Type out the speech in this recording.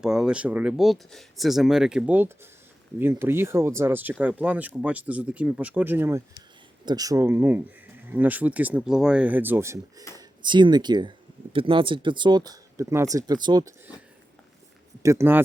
Але Chevrolet Bolt, це з Америки Bolt. Він приїхав, от зараз чекаю планочку, бачите, з такими пошкодженнями. Так що, ну, на швидкість не впливає геть зовсім. Цінники 15 500, 15 500, 15.